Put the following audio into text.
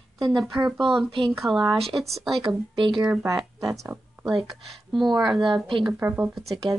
Then the purple and pink collage. It's like a bigger, but that's like more of the pink and purple put together.